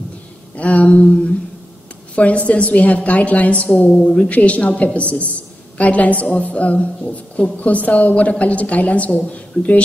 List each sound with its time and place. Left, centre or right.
0.6 s a woman's voice: left